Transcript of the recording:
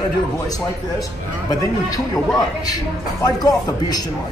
Do a voice like this, but then you chew your watch. I've got the beast in my